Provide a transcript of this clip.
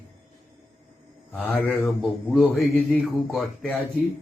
আর বুড়ো হয়ে গেছি, খুব কষ্টে আছি।